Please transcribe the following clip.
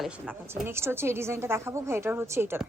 Collection দেখাচ্ছি। Next হচ্ছে এই ডিজাইনটা দেখাবো ভাই, এটা হচ্ছে এটা।